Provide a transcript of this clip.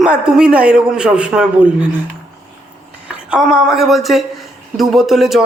মা তুমি না এরকম সবসময় বলবে না। আমার মা আমাকে বলছে দু বোতলে জল।